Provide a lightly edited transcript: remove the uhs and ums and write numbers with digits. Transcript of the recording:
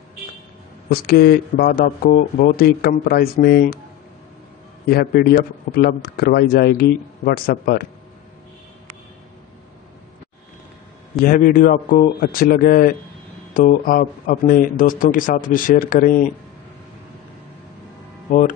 उसके बाद आपको बहुत ही कम प्राइस में यह PDF उपलब्ध करवाई जाएगी व्हाट्सएप पर। यह वीडियो आपको अच्छी लगे तो आप अपने दोस्तों के साथ भी शेयर करें और।